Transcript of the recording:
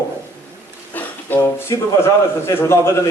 То всі би вважали, що цей журнал виданий.